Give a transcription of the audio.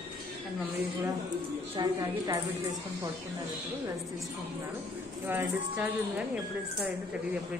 And mummy కూడా చాయ్ తాగి tablet వేసుకొని పడుకున్నారు. ఇప్పుడు రెస్ట్ తీసుకుంటున్నారు. ఇవాళ డిశ్చార్జ్ ఉంది కానీ ఎప్పుడు ఇస్తారంటే తెలియదు, ఎప్పుడు.